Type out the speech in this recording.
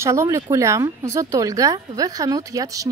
שלום לכולם, זאת אולגה וחנות יד שנייה.